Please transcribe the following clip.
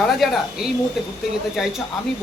যারা যারা এই মুহূর্তে ঘুরতে যেতে চাইছো, আমি।